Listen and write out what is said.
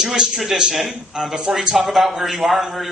Jewish tradition, before you talk about where you are and where you're